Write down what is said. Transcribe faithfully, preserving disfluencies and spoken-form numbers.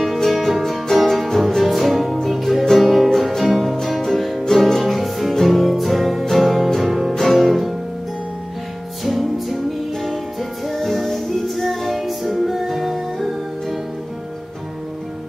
ฉันไม่เคยเลย ไม่เคยเสียใจ ฉันจะมีแต่เธอในใจเสมอ